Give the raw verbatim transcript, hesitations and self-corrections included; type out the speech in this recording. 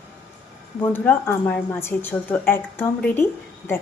বন্ধুরা, আমার মাছের ঝোল তো একদম রেডি। দেখো।